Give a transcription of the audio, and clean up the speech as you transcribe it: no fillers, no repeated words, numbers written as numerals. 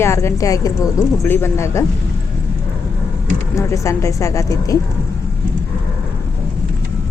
6 ಗಂಟೆ ಆಗಿರ್ಬೋದು ಹುಬ್ಳಿ ಬಂದಾಗ. ನೋಡ್ರಿ, ಸನ್ರೈಸ್ ಆಗತೈತಿ.